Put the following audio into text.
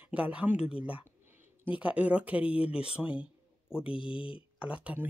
Nka alhamdulillah, n'i ka erreur kɛr'i ye leçon ye, o de ye Ala tanu.